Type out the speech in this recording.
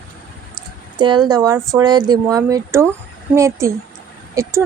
তেল দেওয়ার পরে দিমু আমি একটু মেথি, একটু।